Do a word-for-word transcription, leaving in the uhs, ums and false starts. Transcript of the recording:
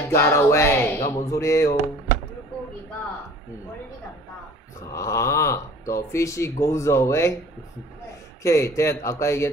Got away가 뭔 소리예요? 물고기가 음. 멀리 간다. 아, the fish goes away. 네. 오케이, that 아까 얘기했.